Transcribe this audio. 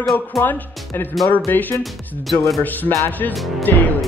Crunch, and its motivation is to deliver smashes daily.